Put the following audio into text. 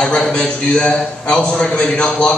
I recommend you do that. I also recommend you not block.